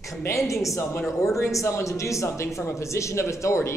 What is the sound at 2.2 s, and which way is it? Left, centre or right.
Speech, left.